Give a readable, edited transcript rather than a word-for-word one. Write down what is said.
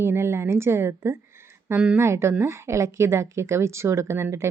മീനെല്ലാനും ചേർത്ത് നന്നായിട്ടൊന്ന് ഇളക്കി ഇതാക്കിയൊക്കെ വെച്ച് കൊടുക്കുന്നുണ്ട്.